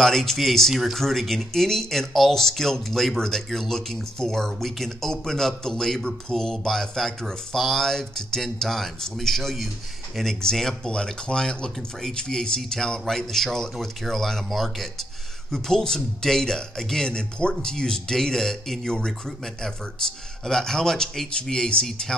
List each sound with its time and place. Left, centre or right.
0.0 s a man's voice: centre